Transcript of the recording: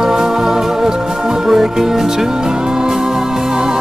Will break in two.